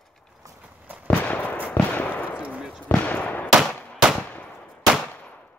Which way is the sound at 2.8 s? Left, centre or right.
Left.